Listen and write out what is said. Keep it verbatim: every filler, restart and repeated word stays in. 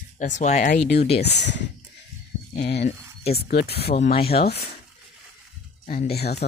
That's why I do this, and it's good for my health and the health.